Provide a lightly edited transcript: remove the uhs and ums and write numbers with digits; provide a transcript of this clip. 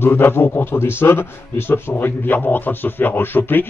De navos contre des subs. Les subs sont régulièrement en train de se faire choper.